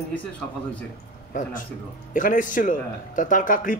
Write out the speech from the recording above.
এসে সফল হয়েছে, এখানে আসছিল। এখানে এসেছিল। হ্যাঁ। তা তার কাকড়ি।